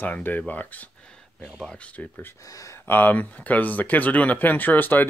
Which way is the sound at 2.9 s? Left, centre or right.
Left.